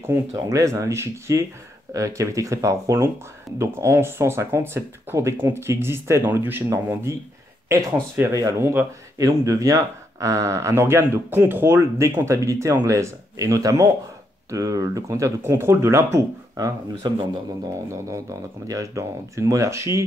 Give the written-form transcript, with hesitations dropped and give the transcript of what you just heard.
Comptes anglaise, hein, l'échiquier, qui avait été créé par Rollon. Donc en 150, cette cour des comptes qui existait dans le duché de Normandie est transférée à Londres et donc devient un organe de contrôle des comptabilités anglaises, et notamment de contrôle de l'impôt. Hein. Nous sommes dans une monarchie.